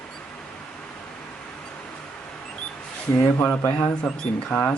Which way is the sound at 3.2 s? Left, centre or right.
Left.